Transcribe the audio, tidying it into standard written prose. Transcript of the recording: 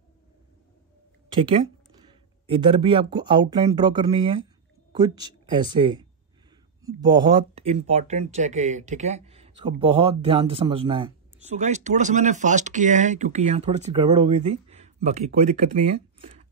ठीक है। इधर भी आपको आउटलाइन ड्रॉ करनी है कुछ ऐसे। बहुत इंपॉर्टेंट चेक है ये, ठीक है, इसको बहुत ध्यान से समझना है। सो गाइस थोड़ा सा मैंने फास्ट किया है क्योंकि यहाँ थोड़ी सी गड़बड़ हो गई थी, बाकी कोई दिक्कत नहीं है।